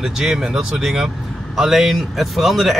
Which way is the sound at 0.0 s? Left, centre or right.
Centre.